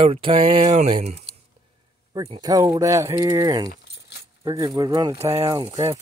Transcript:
Go to town and freaking cold out here, and figured we'd run to town and grab